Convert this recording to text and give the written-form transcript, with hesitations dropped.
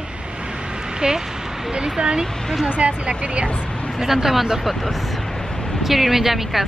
¿Qué? ¿Ya lista, Dani? Pues no sé si la querías. Se están tomando fotos. Quiero irme ya a mi casa.